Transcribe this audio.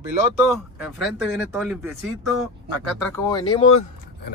Piloto, enfrente viene todo limpiecito. Acá atrás, ¿cómo venimos?